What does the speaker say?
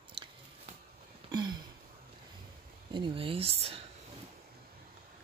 Anyways.